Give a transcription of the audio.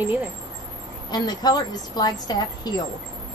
Me neither. And the color is Flagstaff Hill.